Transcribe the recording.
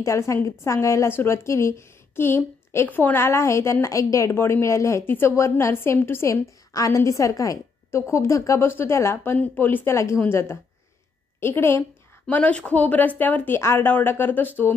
त्याला सांगायला सुरुवात केली की एक फोन आला आहे, त्यांना एक डेड बॉडी मिळाली आहे, तिचं वर्णन same to same आनंदीसारखं आहे. तो खूप धक्का बसतो त्याला, पण पोलीस त्याला घेऊन जातात. इकडे मनोज खूप रस्त्यावरती आरडाओरडा करत असतो.